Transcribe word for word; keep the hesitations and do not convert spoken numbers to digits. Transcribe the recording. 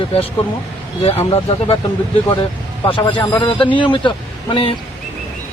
পেশ করবো যে আমরা যাতে বেতন বৃদ্ধি করে, পাশাপাশি আমরা যাতে নিয়মিত মানে।